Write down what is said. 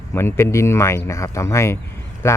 เหมือนเป็นดินใหม่นะครับทำให้ราก